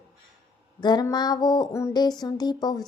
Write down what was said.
ગરમાવો ઊંડે સુધી.